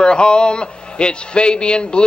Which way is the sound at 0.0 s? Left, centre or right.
Left.